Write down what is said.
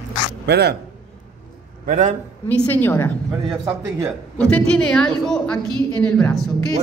Madam, madam, Mi señora, madam, you have something here. Usted tiene algo aquí en el brazo. ¿Qué es?